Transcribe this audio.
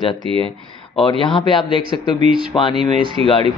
जाती है। और यहाँ पे आप देख सकते हो बीच पानी में इसकी गाड़ी।